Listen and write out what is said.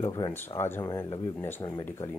Hello friends, आज हम हैं Lviv national medical.